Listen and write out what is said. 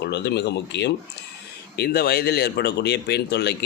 கொள்வது மிக முக்கியம். இந்த வயதில் ஏற்படக்கூடிய பேன் தொல்லைக்கு.